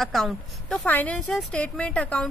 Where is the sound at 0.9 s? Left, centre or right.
Left.